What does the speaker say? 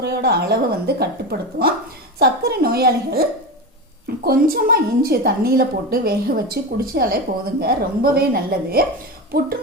அளவை வந்து கட்டுப்படுத்தும். சர்க்கரை நோயாளிகள் கொஞ்சமாக இஞ்சி தண்ணியில் போட்டு வேக வச்சு குடித்தாலே போதுங்க, ரொம்பவே நல்லது. புற்று